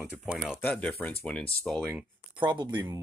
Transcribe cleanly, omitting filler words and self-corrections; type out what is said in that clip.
To point out that difference when installing probably.